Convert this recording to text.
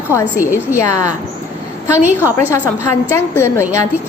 ครศรีอยุธยา ทั้งนี้ขอประชาสัมพันธ์แจ้งเตือนหน่วยงานที่